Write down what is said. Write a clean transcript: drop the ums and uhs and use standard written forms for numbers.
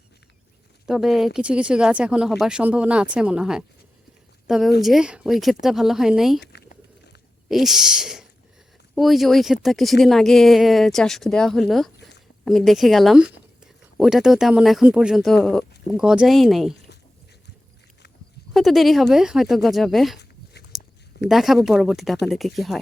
তবে কিছু কিছু গাছ এখনো হবার সম্ভাবনা আছে মনে হয়। তবে ওই যে ওই ক্ষেতটা ভালো হয় নাই। ইস, ওই যে ওই ক্ষেতটা কিছুদিন আগে চাষ দেওয়া হলো, আমি দেখে গেলাম, ওইটাতেও তেমন এখন পর্যন্ত গজাই নাই। হয়তো দেরি হবে, হয়তো গজাবে, দেখাবো পরবর্তীতে আপনাদেরকে কি হয়।